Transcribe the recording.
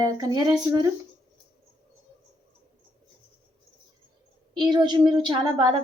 కన్యారాశి వారు, ఈరోజు మీరు చాలా బాధ.